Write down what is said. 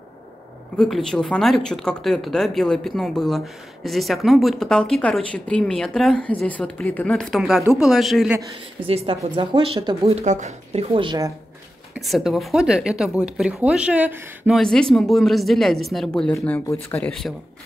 Выключила фонарик, что-то как-то это, да, белое пятно было. Здесь окно будет, потолки, короче, 3 метра. Здесь вот плиты, ну, это в том году положили. Здесь так вот заходишь, это будет как прихожая. С этого входа это будет прихожая, но здесь мы будем разделять. Здесь, наверное, бойлерная будет, скорее всего.